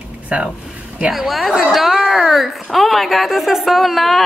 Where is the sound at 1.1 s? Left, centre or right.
Centre.